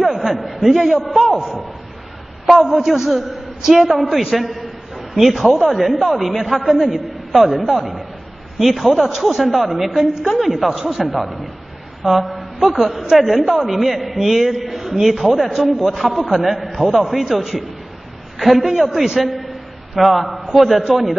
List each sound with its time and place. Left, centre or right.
0.0 s a sound: centre
0.5 s a man's voice: centre
2.4 s a man's voice: centre